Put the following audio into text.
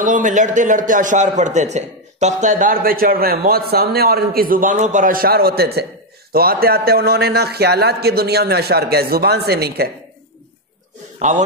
में लड़ते लड़ते अशार पढ़ते थे, तख्तेदार पे चढ़ रहे हैं, मौत सामने और इनकी जुबानों पर अशार होते थे। तो आते आते उन्होंने ना ख्यालात की दुनिया में अशार कहे, जुबान से नहीं कहे। अब।